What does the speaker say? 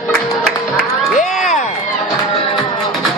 Yeah!